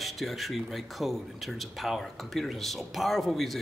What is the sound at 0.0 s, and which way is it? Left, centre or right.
Speech, centre.